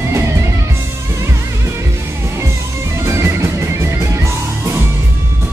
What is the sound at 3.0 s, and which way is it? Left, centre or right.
Music, right.